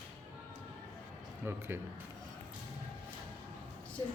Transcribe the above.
Okay.